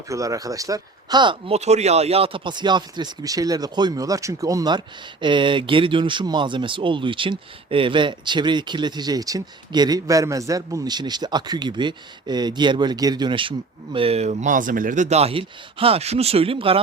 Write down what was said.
Yapıyorlar arkadaşlar. Ha, motor yağı, yağ tapası, yağ filtresi gibi şeyler de koymuyorlar. Çünkü onlar geri dönüşüm malzemesi olduğu için ve çevreyi kirleteceği için geri vermezler. Bunun için işte akü gibi diğer böyle geri dönüşüm malzemeleri de dahil. Ha, şunu söyleyeyim.